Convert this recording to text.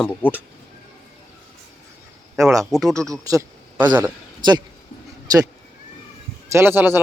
उठ. ए बाळा, उठ उठ उठ उठ, चल, बस झालं, चल चल, चला चला चला.